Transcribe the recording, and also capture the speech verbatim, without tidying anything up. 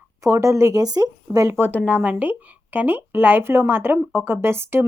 ఫోటోలు దిగేసి వెళ్ళిపోతున్నామండి. కానీ లైఫ్లో మాత్రం ఒక బెస్ట్.